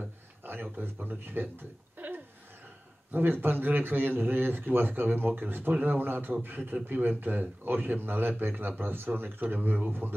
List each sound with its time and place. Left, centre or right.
0.5 s a man's voice: right